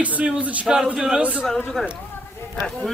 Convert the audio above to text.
Suyumuzu çıkartıyoruz.